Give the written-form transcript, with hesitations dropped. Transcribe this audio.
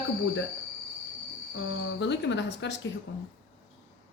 І буде. Великий мадагаскарський гекон.